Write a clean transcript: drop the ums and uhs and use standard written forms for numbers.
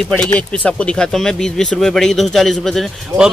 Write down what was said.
पड़ेगी। एक पीस आपको दिखाता हूँ मैं, 20-20 रुपए पड़ेगी, 240 रुपए। और।